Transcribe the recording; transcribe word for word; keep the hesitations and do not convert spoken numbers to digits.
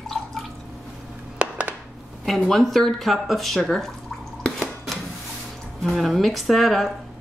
And one third cup of sugar. I'm gonna mix that up.